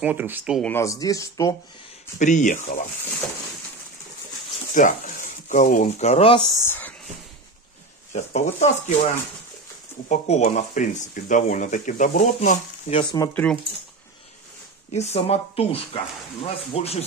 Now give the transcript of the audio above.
Смотрим, что у нас здесь, что приехало. Так, колонка раз. Сейчас повытаскиваем. Упакована, в принципе, довольно-таки добротно, я смотрю. И сама тушка. У нас больше